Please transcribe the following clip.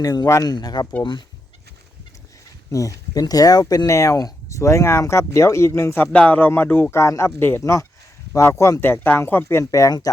1 วันนะครับผม นี่เป็นแถวเป็นแนวสวยงามครับ เดี๋ยวอีก1สัปดาห์เรามาดูการอัปเดตเนาะ ว่าความแตกต่างความเปลี่ยนแปลงจะ